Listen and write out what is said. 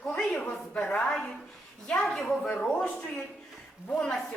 Коли його збирають, як його вирощують, бо на